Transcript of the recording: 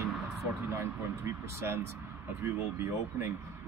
At 49.3% that we will be opening.